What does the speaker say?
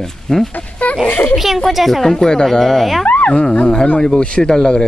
응? 네, 핀 꽂아서 요 똥꼬에다가 만들어요? 응, 할머니 보고 실 달라 그래.